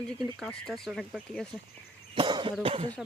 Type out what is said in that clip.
কিন্তু কাজ টাজ অনেক বাকি আছে, ঝাড়ু পোছা সব।